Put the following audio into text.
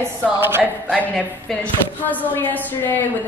I finished a puzzle yesterday with